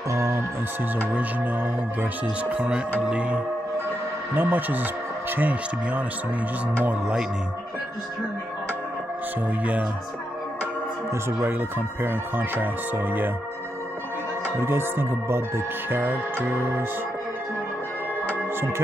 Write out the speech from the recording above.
It says original versus currently. Not much has changed, to be honest. To me, just more lightning. So yeah, just a regular compare and contrast. So yeah, what do you guys think about the characters? Some